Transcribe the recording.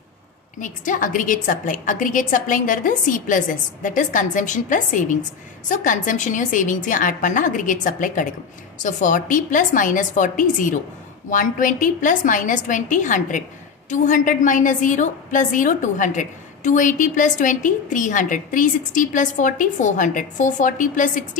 Next, aggregate supply. Aggregate சப்ளைங்கிறது C plus S, that is consumption plus savings. So கன்சம்ஷனையும் சேவிங்ஸையும் add பண்ணால் aggregate supply கிடைக்கும். So 40 plus minus 40, 0. 120 plus minus 20, 100. 200 minus 0 plus 0, 200. 280 plus 20, 300. 360 plus 40, 400. 440 plus 60.